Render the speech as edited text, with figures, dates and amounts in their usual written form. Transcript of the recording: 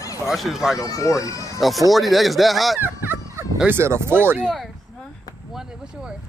Oh, that shit's like a 40. A 40? That is that hot? Let me said a 40. What's yours? Huh? One, what's yours?